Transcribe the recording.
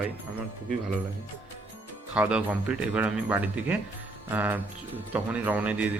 আমার খুবই ভালো লাগে। খাওয়া দাওয়া কমপ্লিট, এবার আমি বাড়ি থেকে তখনই রওনা দিয়ে দিলাম।